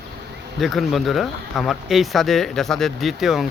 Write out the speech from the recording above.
দেখুন বন্ধুরা, আমার এই ছাদে, এটা ছাদের দ্বিতীয় অংশ।